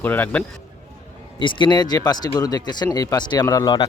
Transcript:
করে রাখবেন। স্ক্রিনে যে পাঁচটি গরু দেখতেছেন, এই পাঁচটি আমরা লট।